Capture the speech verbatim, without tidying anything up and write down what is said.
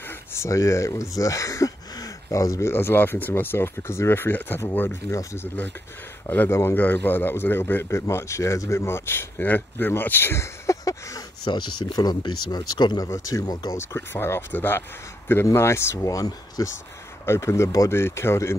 So yeah, it was. Uh, I was a bit, I was laughing to myself because the referee had to have a word with me after. He said, "Look, I let that one go, but that was a little bit, bit much. Yeah, it's a bit much. Yeah, a bit much." So I was just in full-on beast mode. Scored another two more goals, quick fire after that. Did a nice one, just opened the body, curled it in.